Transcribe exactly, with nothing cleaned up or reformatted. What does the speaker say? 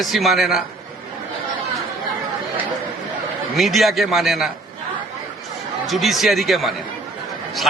মানে না, মিডিয়াকে মানে না, জুডিশিয়ারিকে মানে না।